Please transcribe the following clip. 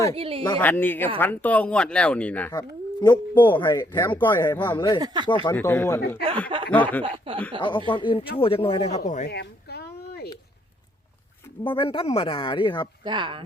อีหลี นะครับ อันนี้ก็ฝันต่องวดแล้วนี่นะ ครับ ยกโป้ให้แถมก้อยให้พร้อมเลย ความฝันต่องวดนี่เนาะ เอาก่อนอื่นโชว์จักหน่อยนะครับพ่อหอย แถมก้อย บ่เป็นธรรมดาดิครับ จ้า